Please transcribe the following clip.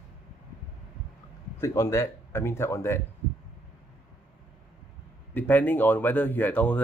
Click on that, I mean tap on that. Depending on whether you have downloaded